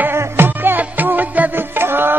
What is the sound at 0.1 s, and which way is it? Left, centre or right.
Music, right.